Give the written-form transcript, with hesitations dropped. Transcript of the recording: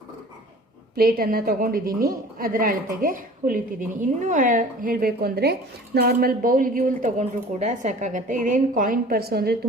ಪ್ಲೇಟನ್ನು ತೊಗೊಂಡಿದ್ದೀನಿ, ಅದರ ಅಳತೆಗೆ ಹೊಲಿತಿದ್ದೀನಿ. ಇನ್ನೂ ಹೇಳಬೇಕು ಅಂದರೆ ನಾರ್ಮಲ್ ಬೌಲ್ ಗ್ಯೂಲ್ ತೊಗೊಂಡ್ರು ಕೂಡ ಸಾಕಾಗತ್ತೆ. ಇದೇನು ಕಾಯಿನ್ ಪರ್ಸು ಅಂದರೆ.